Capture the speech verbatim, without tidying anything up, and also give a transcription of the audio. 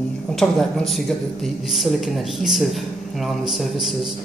On top of that, once you get the, the, the silicone adhesive around the surfaces,